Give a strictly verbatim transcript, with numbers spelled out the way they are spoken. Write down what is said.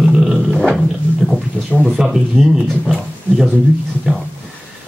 de, de complications, de faire des lignes, et cetera, des gazoducs, et cetera.